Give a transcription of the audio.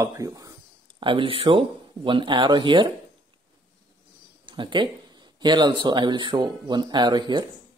View. I will show one arrow here. Okay, here also I will show one arrow here.